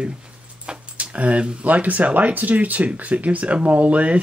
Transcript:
Like I say, I like to do two because it gives it a more